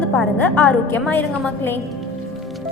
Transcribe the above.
பாருங்க, ஆரோக்கியமாக இருங்க மக்களே.